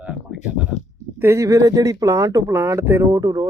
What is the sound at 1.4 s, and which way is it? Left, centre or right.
Speech, right.